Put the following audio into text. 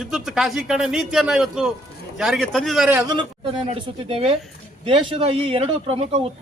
ವಿದ್ಯುತ್ ಖಾಸಗೀಕರಣ ನೀತಿಯನ್ನು ಇವತ್ತು ಜಾರಿಗೆ ತಂದಿದ್ದಾರೆ. ಅದನ್ನು ನಡೆಸುತ್ತಿದ್ದೇವೆ. ದೇಶದ ಈ ಎರಡು ಪ್ರಮುಖ.